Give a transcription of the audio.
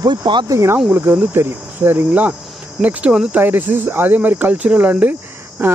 போய் பார்த்தீங்கன்னா உங்களுக்கு வந்து தெரியும், சரிங்களா? நெக்ஸ்ட்டு வந்து தைரிசிஸ், அதே மாதிரி கல்ச்சுரல் அண்டு.